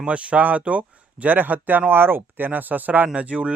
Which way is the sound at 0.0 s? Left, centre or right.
Right.